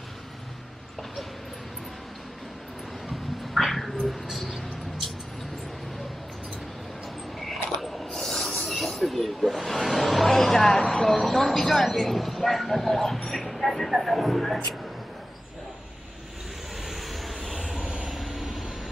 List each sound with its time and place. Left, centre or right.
3.1 s a sound: centre
7.3 s a sound: centre
8.8 s speech: centre
16.8 s vehicle: centre
17.8 s vehicle: centre
18.1 s vehicle: centre